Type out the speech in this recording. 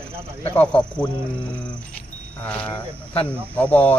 และก็ขอบคุณ ท่านผบ.